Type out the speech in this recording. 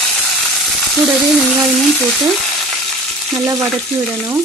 கூடவே வெங்காயமும் போட்டு நல்லா வதக்கி விடணும்.